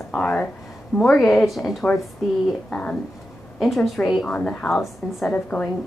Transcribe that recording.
our mortgage and towards the interest rate on the house instead of going